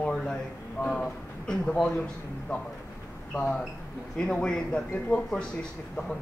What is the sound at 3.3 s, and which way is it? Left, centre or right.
Speech, centre.